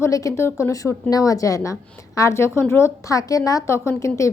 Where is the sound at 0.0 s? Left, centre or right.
Left.